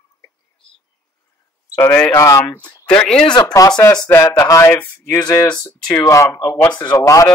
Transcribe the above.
So there is a process that the hive uses to, once there's a lot